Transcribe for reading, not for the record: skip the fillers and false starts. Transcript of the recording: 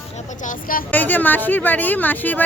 এই যে মাসির বাড়ি, মাসির বাড়ি।